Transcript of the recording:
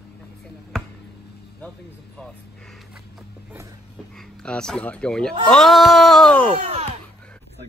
Nothing's impossible. That's not going yet. Oh! It's like